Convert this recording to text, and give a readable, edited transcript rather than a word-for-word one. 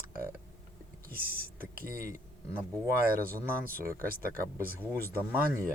Якийсь такий набуває резонансу, якась така безглузда манія.